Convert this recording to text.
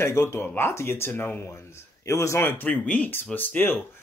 I go through a lot to get to number ones. It was only 3 weeks, but still.